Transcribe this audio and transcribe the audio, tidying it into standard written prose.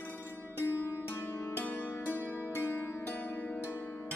(no speech)